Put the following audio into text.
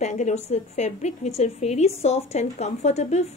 Bangalore silk fabric, which are very soft and comfortable.